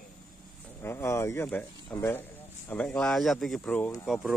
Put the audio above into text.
Heeh, iki ambek nglayat iki, Bro. Iko, Bro.